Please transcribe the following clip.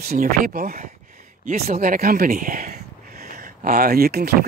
And your people, you still got a company. You can keep